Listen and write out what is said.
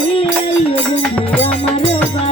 আইও বন্ধু আমার।